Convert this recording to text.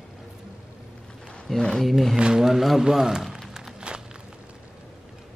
Ya, ini hewan apa?